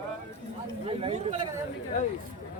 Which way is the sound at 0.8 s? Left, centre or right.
Centre.